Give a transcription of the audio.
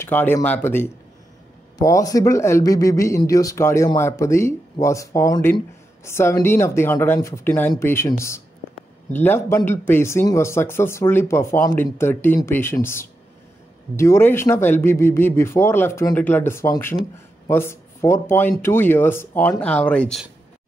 Cardiomyopathy. Possible LBBB induced cardiomyopathy was found in 17 of the 159 patients. Left bundle pacing was successfully performed in 13 patients. Duration of LBBB before left ventricular dysfunction was 4.2 years on average.